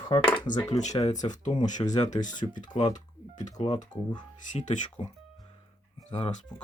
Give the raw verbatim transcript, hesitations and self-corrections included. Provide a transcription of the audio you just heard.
Хак заключається в тому, що взяти ось цю підкладку, підкладку сіточку. Зараз покажу.